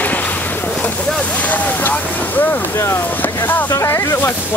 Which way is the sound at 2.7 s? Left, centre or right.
Left.